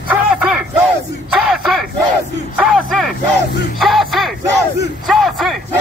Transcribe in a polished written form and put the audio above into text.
Jésus! Jésus! Jésus! Jésus! Jésus! Jésus!